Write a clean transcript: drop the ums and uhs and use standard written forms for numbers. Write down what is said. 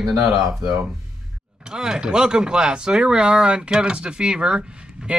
The nut off though. All right, welcome class. So here we are on Kevin's DeFever,